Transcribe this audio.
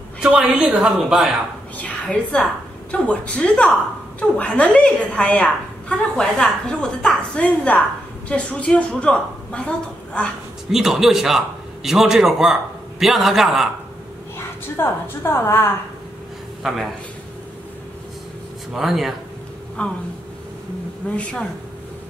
这万一累着他怎么办呀？哎呀，儿子，这我知道，这我还能累着他呀？他这怀的可是我的大孙子，这孰轻孰重，妈都懂的。你懂就行，以后这种活儿别让他干了。哎呀，知道了，知道了。大美，怎么了你？啊，没事儿。